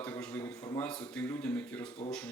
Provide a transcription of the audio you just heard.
Важливу інформацію тим людям, які розпорошені.